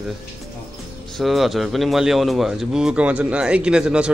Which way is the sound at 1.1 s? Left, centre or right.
Centre.